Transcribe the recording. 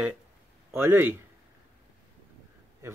Olha aí.